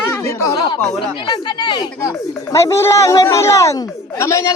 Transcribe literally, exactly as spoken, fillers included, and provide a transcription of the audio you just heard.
Dito harap pa, wala. May bilang, may bilang. Kamay na.